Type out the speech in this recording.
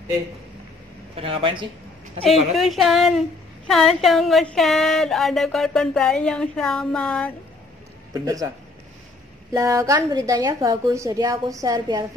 Pada ngapain sih? Asik banget. Itu San, Sasa nge-share ada korban bayi yang selamat. Bener, Sa? Lah kan beritanya bagus, jadi aku share biar.